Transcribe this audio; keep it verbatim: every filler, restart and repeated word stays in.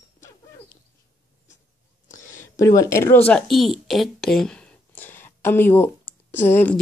Pero igual es rosa y este amiibo se ve.